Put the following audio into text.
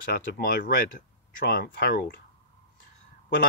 Out of my red Triumph Herald. When